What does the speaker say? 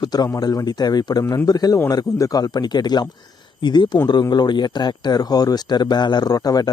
Putra model வண்டி தேவைப்படும் நண்பர்கள் ஓனருக்கு வந்து கால் பண்ணி கேட்டுக்கலாம். இதே போன்று உங்களுடைய tractor, harvester, baler, rotavator.